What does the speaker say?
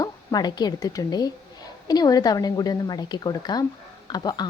മടക്കി എടുത്തിട്ടുണ്ട്. ഇനി ഒരു തവണയും കൂടി ഒന്ന് മടക്കി കൊടുക്കാം. അപ്പോൾ